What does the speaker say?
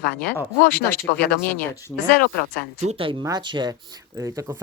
O, Głośność witajcie, kochani, powiadomienie serdecznie. 0%. Tutaj macie taką.